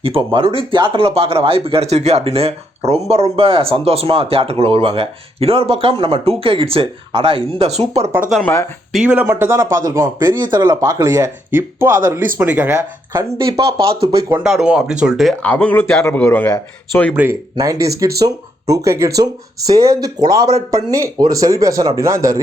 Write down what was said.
இப்போ மறுபடியும் தியேட்டரில் பார்க்குற வாய்ப்பு கிடச்சிருக்கு அப்படின்னு ரொம்ப ரொம்ப சந்தோஷமாக தியேட்டருக்குள்ளே வருவாங்க. இன்னொரு பக்கம் நம்ம 2K kids, ஆனால் இந்த சூப்பர் படத்தை நம்ம டிவியில் மட்டும் தான் பார்த்துருக்கோம், பெரிய திரையில் பார்க்கலையே, இப்போ அதை ரிலீஸ் பண்ணிக்காங்க, கண்டிப்பாக பார்த்து போய் கொண்டாடுவோம் அப்படின்னு சொல்லிட்டு அவங்களும் தியேட்டர் பக்கம் வருவாங்க. ஸோ இப்படி 90s கிட்ஸும் 2K கிட்ஸும் சேர்ந்து கொலாபரேட் பண்ணி ஒரு செலிப்ரேஷன் அப்படின்னா இந்த.